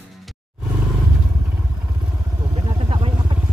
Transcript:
Tumben aja tak banyak makan.